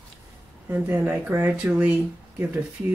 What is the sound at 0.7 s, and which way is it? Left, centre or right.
Speech, right.